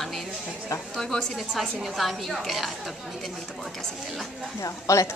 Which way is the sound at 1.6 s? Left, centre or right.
Centre.